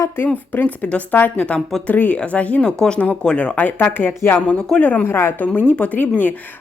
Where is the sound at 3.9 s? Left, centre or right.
Left.